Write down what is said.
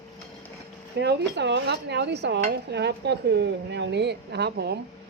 แนวที่2ครับแนวที่2นะครับก็คือแนวนี้นะครับผม